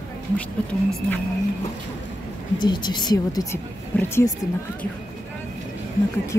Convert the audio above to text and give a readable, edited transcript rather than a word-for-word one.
Может, потом узнаю у него, где эти все вот эти протесты, на каких.